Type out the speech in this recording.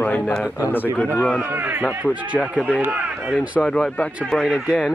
Brain now, another good run. That puts Jacob in, and inside right back to Brain again.